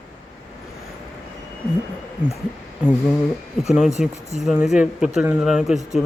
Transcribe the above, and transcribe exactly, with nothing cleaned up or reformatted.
Economic.